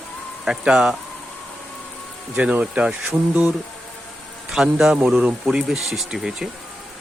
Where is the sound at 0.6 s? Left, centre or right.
Centre.